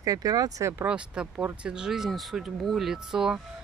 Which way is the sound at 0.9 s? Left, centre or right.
Centre.